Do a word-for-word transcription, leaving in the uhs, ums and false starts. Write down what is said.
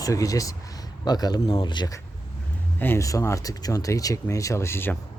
Sökeceğiz. Bakalım ne olacak. En son artık contayı çekmeye çalışacağım.